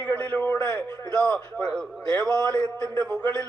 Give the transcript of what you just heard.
വഴികളിലൂടെ ഇതാ ദേവാലയത്തിന്റെ മുകളിൽ.